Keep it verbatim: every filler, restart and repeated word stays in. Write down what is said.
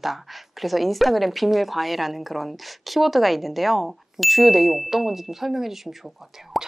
그래서 인스타그램 비밀 과외라는 그런 키워드가 있는데요. 좀 주요 내용 어떤 건지 좀 설명해 주시면 좋을 것 같아요.